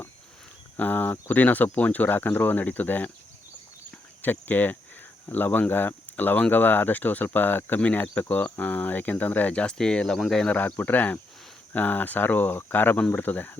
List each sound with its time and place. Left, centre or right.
0.8 s speech: left
4.2 s speech: left
7.8 s speech: left
10.2 s speech: centre
10.4 s speech: left